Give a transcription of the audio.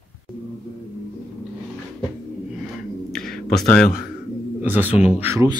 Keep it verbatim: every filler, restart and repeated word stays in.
Поставил, засунул шрус.